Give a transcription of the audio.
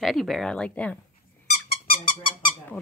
Teddy bear, I like that.